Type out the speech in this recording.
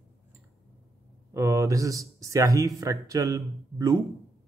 This is Syahi Fractal Blue.